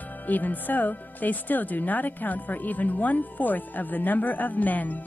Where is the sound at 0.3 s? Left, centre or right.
Left.